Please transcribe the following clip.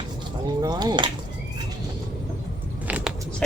ปลานิลน้อย